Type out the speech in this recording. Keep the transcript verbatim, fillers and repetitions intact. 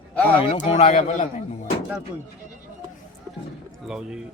ہن ایہنوں فون آ گیا، پہلاں تینوں آیا۔ چل کوئی۔ لو جی۔